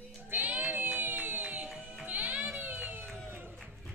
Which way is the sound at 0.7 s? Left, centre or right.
Right.